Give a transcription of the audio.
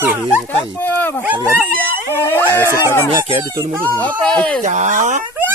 Correr, eu vou cair. Tá ligado? Aí você pega a minha queda e todo mundo rindo. Eita!